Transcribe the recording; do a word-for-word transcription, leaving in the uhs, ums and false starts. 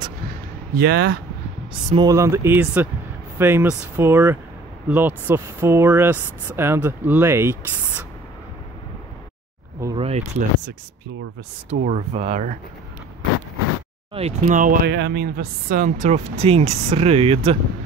Yeah, Småland is famous for lots of forests and lakes. Alright, let's explore the store there. Right now I am in the center of Tingsryd.